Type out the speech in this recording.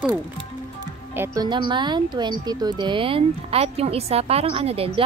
Ito naman, 22 din. At yung isa, parang ano din,